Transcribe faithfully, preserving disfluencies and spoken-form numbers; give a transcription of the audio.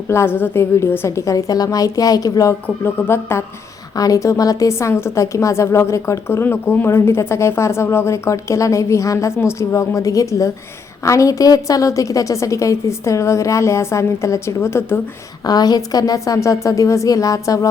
लाजत होते व्हिडिओसाठी, कारण त्याला माहिती आहे की ब्लॉग खूप लोक बघतात आणि तो मला तेच सांगत होता की माझा ब्लॉग रेकॉर्ड करू नको, म्हणून मी त्याचा काही फारसा ब्लॉग रेकॉर्ड केला नाही. विहानलाच मोस्टली ब्लॉगमध्ये घेतलं आणि ते हेच चालू होतं की त्याच्यासाठी काही ते स्थळ वगैरे आले असं आम्ही त्याला चिडवत होतो. हेच करण्याचा आमचा आजचा दिवस गेला. आजचा ब्लॉग.